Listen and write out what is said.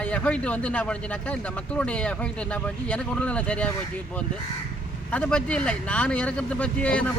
Effect வந்து என்ன பண்ணுச்சுனாக்கா, இந்த மக்களுடைய எஃபெக்ட் என்ன பண்ணுச்சு, எனக்கு உடல்நிலை சரியாக போச்சு. இப்போ வந்து அதை பற்றி இல்லை, நான் இறக்கிறத பற்றி என்ன.